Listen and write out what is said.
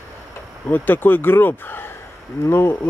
Вот такой гроб. Ну,